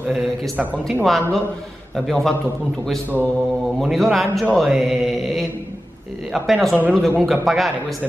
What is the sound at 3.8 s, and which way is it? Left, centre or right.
Speech, centre.